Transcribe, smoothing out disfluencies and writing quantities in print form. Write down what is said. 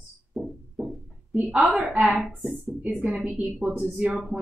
The other x is going to be equal to 0.